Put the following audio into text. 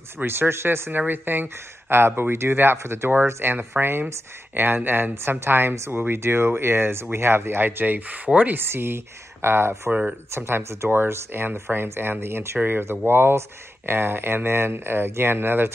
Research this and everything, but we do that for the doors and the frames. And sometimes what we do is we have the IJ40C for sometimes the doors and the frames and the interior of the walls. And then again, another